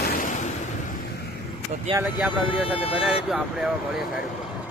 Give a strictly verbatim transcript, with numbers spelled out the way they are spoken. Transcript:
તો ત્યાં લગી આપણા વિડીયો સાથે બનાવી રહેજો. આપણે હવે મળીએ સાઈડ ઉપર.